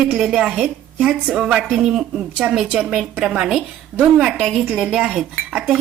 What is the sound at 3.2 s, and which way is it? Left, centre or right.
Speech, centre.